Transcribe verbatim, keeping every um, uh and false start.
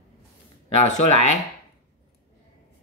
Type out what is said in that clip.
Rồi số lẻ.